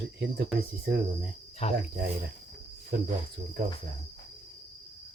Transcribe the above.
เห็นแตุกสิซื้อไหม ครับ ตั้งใจละเพิ่นบอก093